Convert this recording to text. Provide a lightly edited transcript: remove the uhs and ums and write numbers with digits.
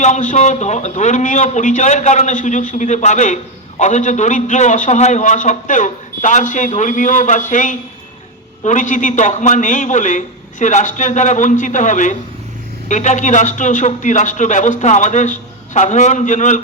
অংশ ধর্মীয় পরিচয়ের কারণে সুযোগ সুবিধে পাবে, অথচ দরিদ্র অসহায় হওয়া সত্ত্বেও তার সেই ধর্মীয় বা সেই পরিচিতি তকমা নেই বলে সে রাষ্ট্রের দ্বারা বঞ্চিত হবে, এটা কি রাষ্ট্র শক্তি, রাষ্ট্র ব্যবস্থা আমাদের সাধারণ জেনারেল?